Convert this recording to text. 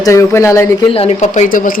आता ह्यो पण आलाय निखिल आणि पप्पा इथं बसले.